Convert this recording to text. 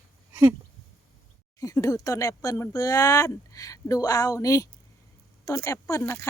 ดูต้นแอปเปิลเพื่อนๆดูเอานี่ ต้นแอปเปิลนะคะ